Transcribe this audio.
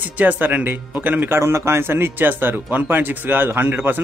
ఇచ్చేస్తారండి. ఓకేనా, మీ కాడ ఉన్న కాయిన్స్ అన్ని ఇచ్చేస్తారు. 1.6 కాదు, 100%